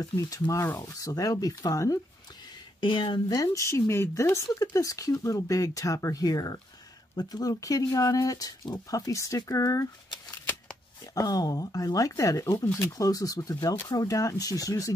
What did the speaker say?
With me tomorrow, so that'll be fun. And then she made this. Look at this cute little bag topper here with the little kitty on it, little puffy sticker. Oh, I like that. It opens and closes with the Velcro dot, and she's using